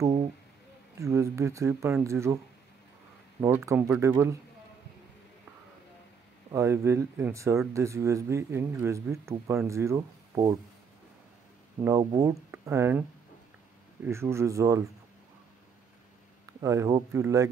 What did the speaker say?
To USB 3.0 not compatible. I will insert this USB in USB 2.0 port. Now boot and issue resolved. I hope you like.